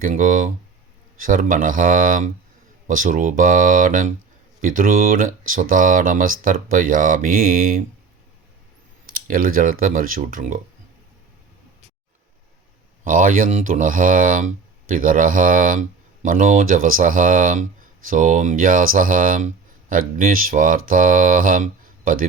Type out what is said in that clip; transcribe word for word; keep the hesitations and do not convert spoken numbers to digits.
கங்கோ ஷர்மணஹாம் வசுரூபான் பித்ரூன் ஸ்வதா நமஸ்தர்ப்பயாமி. எள்ளு ஜலத்தை மறிச்சு விட்ருங்கோ. ஆயந்துனஹ பிதரஹ மனோஜவசஹ சோம்யாசஹ அக்னிஸ்வார்த்தாஹ. பதி.